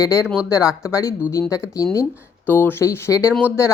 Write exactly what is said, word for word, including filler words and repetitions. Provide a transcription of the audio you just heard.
শেডের মধ্যে রাখতে পারি দুদিন থেকে তিন দিন। তো সেই শেডের মধ্যে।